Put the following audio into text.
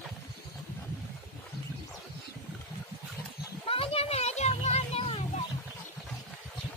मैं जाऊंगा, मैं वहां।